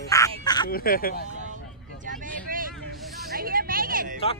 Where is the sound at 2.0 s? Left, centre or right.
Right.